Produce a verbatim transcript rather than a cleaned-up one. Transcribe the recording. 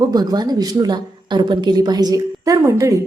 व भगवान विष्णूला अर्पण केली पाहिजे. तर मंडळी.